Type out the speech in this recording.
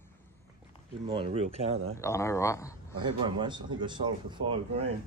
Wouldn't mind a real car though. I know, right? I had one once. I think I sold it for 5 grand.